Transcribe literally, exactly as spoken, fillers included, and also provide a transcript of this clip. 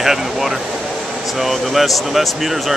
Have in the water. So the last the last meters are.